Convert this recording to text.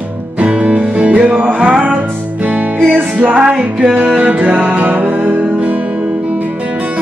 Your heart is like a diamond.